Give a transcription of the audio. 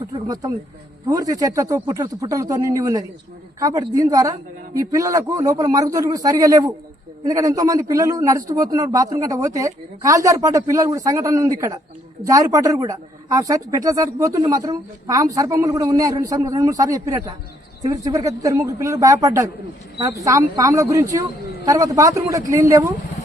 మొత్తం పూర్తి చెట్లతో పుట్టలతో నిండి ఉన్నది. కాబట్టి దీని ద్వారా ఈ పిల్లలకు లోపల మరుగుదొడ్లు కూడా సరిగా లేవు. ఎందుకంటే ఎంతో మంది పిల్లలు నడుస్తూ పోతున్నారు, బాత్రూమ్ కంటే పోతే కాలు జారి పడ్డ పిల్లలు కూడా సంఘటన ఉంది ఇక్కడ, జారి పడ్డరు కూడా. ఆ పెట్టల సారి పోతుంటే మాత్రం పాము సర్పములు కూడా ఉన్నాయి. 2-3 సార్లు చెప్పిరట. చివరికి ఇద్దరు ముగ్గురు పిల్లలు భయపడ్డారు పాముల గురించి. తర్వాత బాత్రూమ్ కూడా క్లీన్ లేవు.